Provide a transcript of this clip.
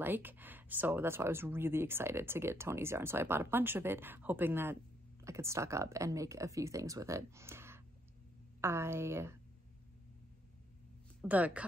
Like. So that's why I was really excited to get Tonies yarn. So I bought a bunch of it, hoping that I could stock up and make a few things with it. The